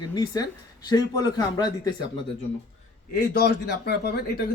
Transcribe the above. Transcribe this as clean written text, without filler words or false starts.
নিছেন, সেই উপলক্ষে আমরা দিতেছি আপনাদের জন্য। এই 10 দিন আপনারা পাবেন। এটা।